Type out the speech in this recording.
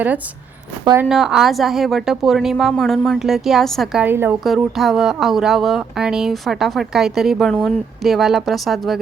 पण आज आहे वटपौर्णिमा, म्हणून म्हटलं की आज सकाळी लवकर उठावं, आवरावं आणि फटाफट काहीतरी बनवून देवाला प्रसाद वगैरे.